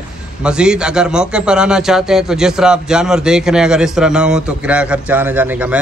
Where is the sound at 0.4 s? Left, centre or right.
Centre.